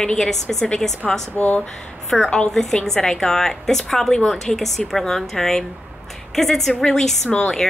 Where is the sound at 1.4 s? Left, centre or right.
Left.